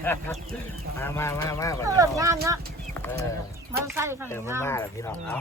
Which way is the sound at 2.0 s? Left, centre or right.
Centre.